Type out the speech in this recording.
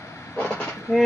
Okay.